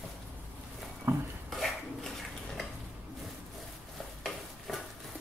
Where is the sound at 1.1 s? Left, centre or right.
Right.